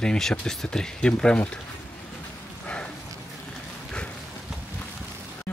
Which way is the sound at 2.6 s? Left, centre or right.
Centre.